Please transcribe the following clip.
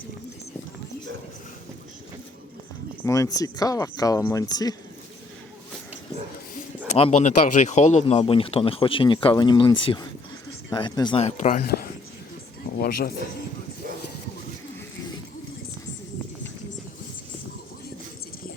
Млинці, кава, кава, млинці. Або не так вже й холодно, або ніхто не хоче ні кави, ні млинців. Навіть не знаю, як правильно вважати.